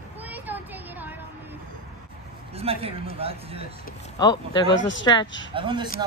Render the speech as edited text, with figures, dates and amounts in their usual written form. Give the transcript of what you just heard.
Please don't take it hard on me. This is my favorite move. I like to do this. Oh, there goes the stretch. I learned this in